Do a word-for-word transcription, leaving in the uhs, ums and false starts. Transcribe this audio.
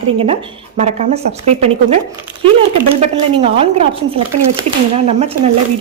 பார்க்குறீங்கன்னா மறக்காமல் சப்ஸ்கிரைப் பண்ணிக்கோங்க. கீழே இருக்க பெல் பட்டனில் நீங்கள் ஆல்ங்கிற ஆப்ஷன் செலக்ட் பண்ணி வச்சுக்கிட்டீங்கன்னா நம்ம சேனலில்.